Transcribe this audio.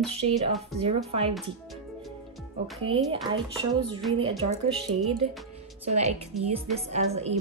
Shade of 05 Deep. Okay, I chose really a darker shade so that I could use this as a